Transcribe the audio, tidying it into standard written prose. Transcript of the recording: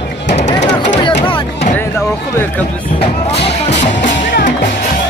Ndakubiye mani. Urakubiye kabisa.